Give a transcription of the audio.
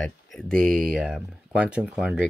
The quantum quandary